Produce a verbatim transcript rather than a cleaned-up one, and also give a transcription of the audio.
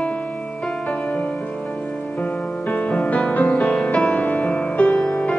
(no speech)